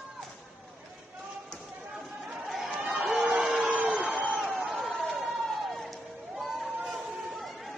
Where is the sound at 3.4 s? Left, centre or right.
Centre.